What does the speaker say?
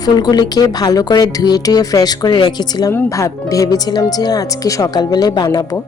ফুলগুলিকে ভালো করে ধুয়ে টুয়ে ফ্রেশ করে রেখেছিলাম। ভেবেছিলাম যে আজকে সকালবেলায় বানাবো।